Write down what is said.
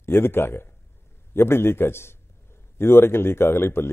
எதுக்காக, எப்படி லீக் ஆச்சு? இது வரைக்கும் லீக் ஆகலை, இப்போ.